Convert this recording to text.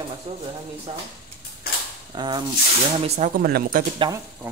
Mã số G26. G26 của mình là một cái vít đóng. Còn.